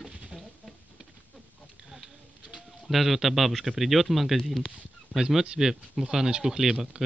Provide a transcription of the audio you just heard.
Даже вот та бабушка придет в магазин, возьмет себе буханочку хлеба.